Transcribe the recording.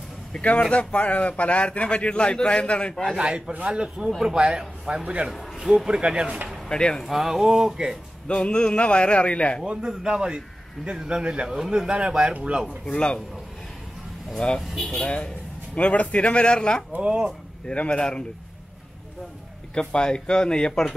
ഇക്ക ഇവിടുത്തെ പലഹാരത്തിനെ പറ്റിയിട്ടുള്ള അഭിപ്രായം എന്താണ്? നല്ല സൂപ്പർ പഴംപൊരിയാണ്, സൂപ്പർ കടിയാണ്. കടിയാണ്. ആ, ഓക്കെ. ഇതൊന്ന് തിന്നാ വയറ് അറിയില്ലേ? ഒന്ന് തിന്നാ മതി, പിന്നെ തിന്നാനില്ല. ഒന്ന് തിന്നാ വയറ് ഫുള്ളാവും. ഫുള്ളാവും. അപ്പൊ ഇവിടെ നിങ്ങളിവിടെ സ്ഥിരം വരാറില്ല? ഓ, സ്ഥിരം വരാറുണ്ട്. ഇക്ക നെയ്യപ്പെടുത്ത്.